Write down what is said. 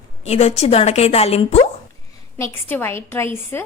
ఇది వచ్చి దొండకాయ తాలింపు. Next white rice.